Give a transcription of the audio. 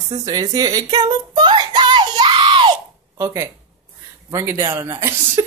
Sister is here in California. Yay! Okay, bring it down a notch.